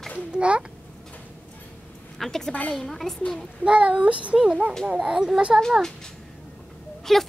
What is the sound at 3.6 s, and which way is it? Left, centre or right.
Speech, right.